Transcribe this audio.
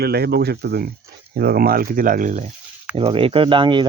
हे बघू शकता तुम्ही. हे बघा, माल किती लागलेला आहे. हे बघा, एकच डांग आहे.